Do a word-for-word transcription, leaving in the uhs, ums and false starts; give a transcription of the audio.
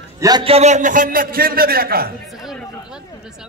Yakkabog' Muhammad keldi bu yoqqa.